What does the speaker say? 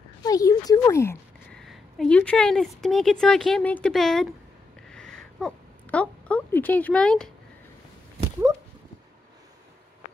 What are you doing? Are you trying to make it so I can't make the bed? Oh, oh, oh, you changed your mind? Whoop.